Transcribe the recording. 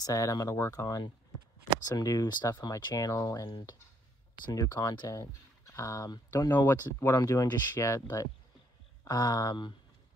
Said, I'm going to work on some new stuff for my channel and some new content. Don't know what I'm doing just yet, but